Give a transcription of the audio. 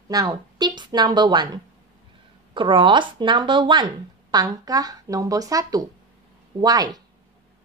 Now, tips number 1. Cross number 1. Pangkah nombor 1. Why?